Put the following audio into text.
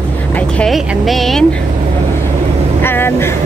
Okay, and then